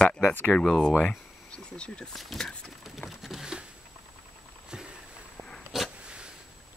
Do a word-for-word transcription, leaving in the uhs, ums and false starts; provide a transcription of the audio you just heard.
That, that scared Willow away. She says, you're disgusting.